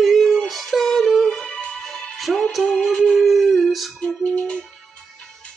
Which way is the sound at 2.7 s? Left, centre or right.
Centre.